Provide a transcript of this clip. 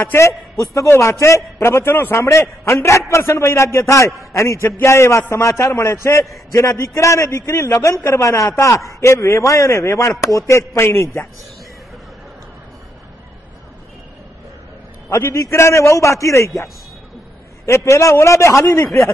વાંચે, પુસ્તકો વાંચે, પ્રવચનો સાંભળે, 100% વૈરાગ્ય થાય. એની જગ્યાએ એવા સમાચાર મળે છે, જેના દીકરા અને દીકરી લગ્ન કરવાના હતા એ વેવાય અને વેવાણ પોતે જ પૈણી ગયા. હજી દીકરાને વહુ બાકી રહી ગયા, એ પેલા ઓલા બે હાલી નીકળ્યા.